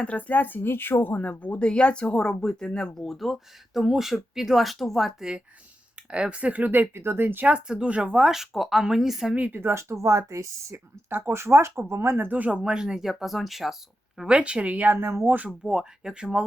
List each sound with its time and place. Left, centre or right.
0.0 s a woman's voice: left
1.1 s speech: left; by 5.1 s centre
6.0 s a sound: right
6.3 s speech: right
6.9 s speech: right
7.4 s speech: centre
8.3 s speech: centre
9.5 s speech: right
9.9 s speech: right
11.1 s speech: right
12.3 s speech: right; by 13.7 s centre
14.3 s speech: right
14.9 s speech: right
15.4 s speech: centre